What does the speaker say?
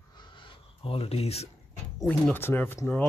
All of these wing nuts and everything are all